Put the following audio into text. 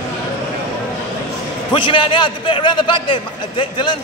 Push him out now, around the back there, Dylan.